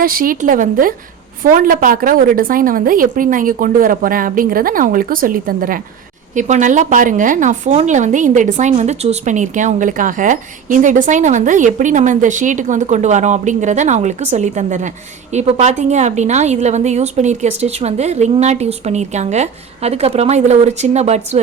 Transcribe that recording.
ஷீட்டில் வந்து ஃபோனில் பார்க்குற ஒரு டிசைனை வந்து எப்படி நான் இங்கே கொண்டு வர போகிறேன் அப்படிங்கிறத நான் உங்களுக்கு சொல்லி தந்துடுறேன். இப்போ நல்லா பாருங்கள், நான் ஃபோனில் வந்து இந்த டிசைன் வந்து சூஸ் பண்ணியிருக்கேன் உங்களுக்காக. இந்த டிசைனை வந்து எப்படி நம்ம இந்த ஷீட்டுக்கு வந்து கொண்டு வரோம் அப்படிங்கிறத நான் உங்களுக்கு சொல்லி தந்துடுறேன். இப்போ பார்த்தீங்க அப்படின்னா இதில் வந்து யூஸ் பண்ணியிருக்க ஸ்டிச் வந்து ring not use பண்ணியிருக்காங்க. அதுக்கப்புறமா இதில் ஒரு சின்ன பட்ஸ்.